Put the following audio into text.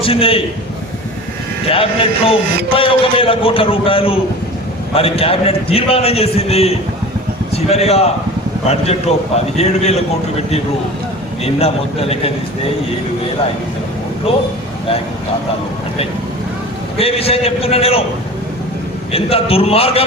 వచ్చింది. క్యాబినెట్ లో 31,000 కోట్ల రూపాయలు మరి క్యాబినెట్ తీర్మానం చేసింది. చివరిగా బడ్జెట్ లో 17,000 కోట్లు పెట్టిర్రు. నిన్న మొత్తం లెక్క తీస్తే 7,500 కోట్లు బ్యాంకు ఖాతాలో. అంటే ఒకే విషయం చెప్తున్నా నేను, ఎంత దుర్మార్గం.